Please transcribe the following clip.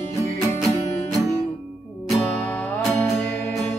Eager to blue water.